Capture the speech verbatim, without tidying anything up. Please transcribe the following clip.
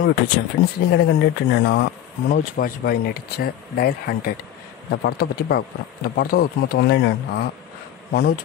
YouTube friends, நீங்கள் கண்டுட்டு என்னென்னா மனோஜ் பாஜ்பாய் நடித்த டயல் ஹண்ட்ரட் இந்த படத்தை பற்றி பார்க்க போகிறோம். இந்த படத்தோட ஒட்டுமொத்தம் வந்து என்னென்னா மனோஜ்.